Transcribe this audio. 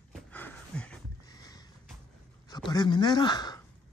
Miren, la pared minera.